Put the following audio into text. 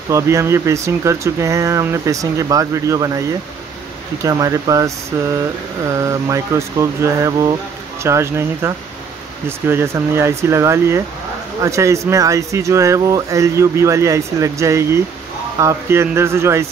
तो अभी हम ये पेस्टिंग कर चुके हैं, हमने पेस्टिंग के बाद वीडियो बनाई है क्योंकि हमारे पास माइक्रोस्कोप जो है वो चार्ज नहीं था, जिसकी वजह से हमने ये आईसी लगा ली है। अच्छा, इसमें आईसी जो है वो LUB वाली आईसी लग जाएगी। आपके अंदर से जो आईसी।